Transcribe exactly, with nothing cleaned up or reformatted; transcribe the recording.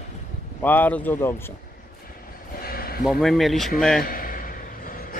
Bardzo dobrze. Bo my mieliśmy.